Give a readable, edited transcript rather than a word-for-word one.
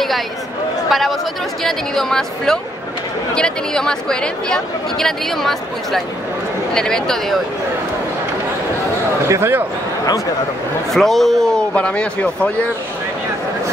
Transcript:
Guys, para vosotros, ¿quién ha tenido más flow? ¿Quién ha tenido más coherencia? ¿Y quién ha tenido más punchline en el evento de hoy? ¿Empiezo yo? Flow para mí ha sido Zoyer.